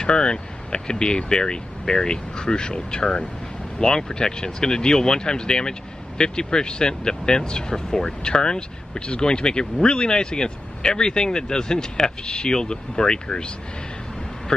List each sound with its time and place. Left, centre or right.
0.0 s speech: left